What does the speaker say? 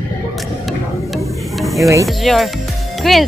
You wait. This is your queen.